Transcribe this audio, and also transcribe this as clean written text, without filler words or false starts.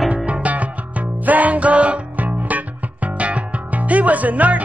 Van Gogh. He was an art.